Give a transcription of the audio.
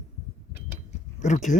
이렇게.